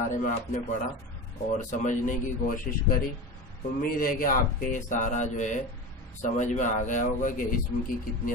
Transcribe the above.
बारे में आपने पढ़ा और समझने की कोशिश करी। उम्मीद है कि आपके ये सारा जो है समझ में आ गया होगा कि इस्म की कितनी।